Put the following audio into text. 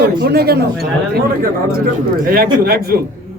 ফোনে কেন? একজন একজন।